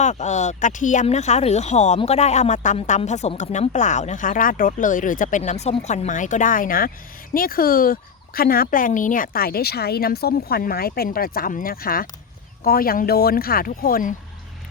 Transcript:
กกระเทียมนะคะ หรือหอมก็ได้เอามาตำตำผสมกับน้ำเปล่านะคะ ราดรสเลยหรือจะเป็นน้ำส้มควันไม้ก็ได้นะ นี่คือคะน้าแปลงนี้เนี่ยต่ายได้ใช้น้ำส้มควันไม้เป็นประจำนะคะ ก็ยังโดนค่ะทุกคน